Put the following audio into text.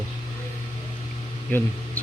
Yun.